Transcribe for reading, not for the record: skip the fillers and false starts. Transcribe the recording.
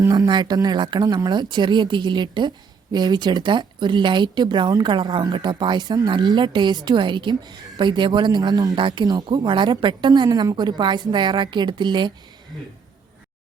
നന്നായിട്ടൊന്ന് ഇളക്കണം. നമ്മൾ ചെറിയ തീയിലിട്ട് വേവിച്ചെടുത്ത ഒരു ലൈറ്റ് ബ്രൗൺ കളറാവും കേട്ടോ പായസം. നല്ല ടേസ്റ്റും ആയിരിക്കും. അപ്പോൾ ഇതേപോലെ നിങ്ങളൊന്ന് ഉണ്ടാക്കി നോക്കൂ. വളരെ പെട്ടെന്ന് തന്നെ നമുക്കൊരു പായസം തയ്യാറാക്കി എടുത്തില്ലേ.